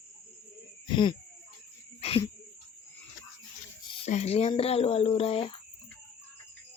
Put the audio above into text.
Seharian terlalu alura ya.